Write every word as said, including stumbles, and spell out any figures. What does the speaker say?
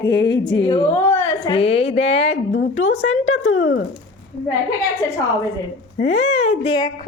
এই যে, এই দেখ, দুটো স্যান্টা তো রেখে গেছে সব এদের। হ্যাঁ, দেখো।